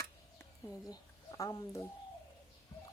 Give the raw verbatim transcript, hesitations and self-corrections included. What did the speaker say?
এই যে আম দই।